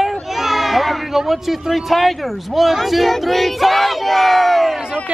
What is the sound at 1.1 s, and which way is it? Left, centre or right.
Speech, centre.